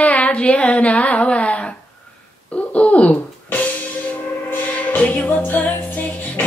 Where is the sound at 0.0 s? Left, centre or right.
Left.